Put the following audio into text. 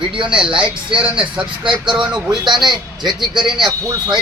વિડીયોને like, share અને subscribe કરવાનું ભૂલતા નહીં, જેથી કરીને ફૂલ.